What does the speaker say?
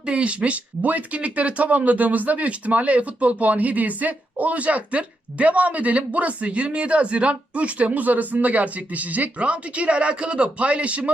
Değişmiş. Bu etkinlikleri tamamladığımızda büyük ihtimalle eFootball puan hediyesi olacaktır. Devam edelim. Burası 27 Haziran 3 Temmuz arasında gerçekleşecek. Round 2 ile alakalı da paylaşımı